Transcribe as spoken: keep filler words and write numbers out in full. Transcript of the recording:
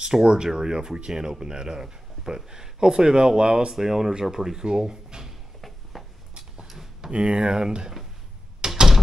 storage area if we can't open that up. But hopefully they'll allow us. The owners are pretty cool. And